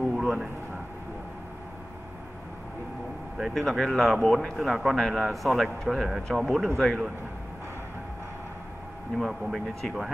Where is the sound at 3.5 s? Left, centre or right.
Centre.